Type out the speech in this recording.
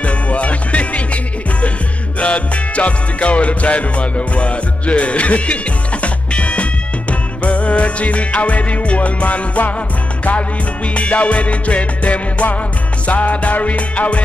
Them want. That chopstick away the China man them want. Virgin away the old man want. Cali weed away the dread them want. Soldering away.